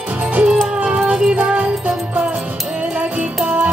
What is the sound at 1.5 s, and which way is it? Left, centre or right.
Music, right.